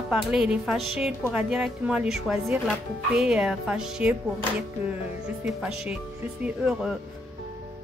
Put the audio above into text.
Parler, il est fâché, il pourra directement aller choisir la poupée fâchée pour dire que je suis fâché, je suis heureux.